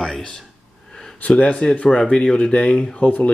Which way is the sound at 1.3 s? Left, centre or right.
Left.